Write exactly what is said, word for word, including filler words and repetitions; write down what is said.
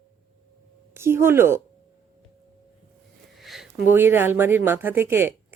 কি হলো? বইয়ের আলমারির মাথা থেকে।